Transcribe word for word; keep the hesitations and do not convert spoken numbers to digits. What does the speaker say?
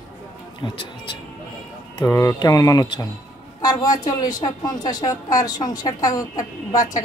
আচ্ছা আচ্ছা, তো কেমন মানুষ চান? তার বয়স চল্লিশ হোক পঞ্চাশ হোক, তার সংসার থাকুক, তার বাচ্চা।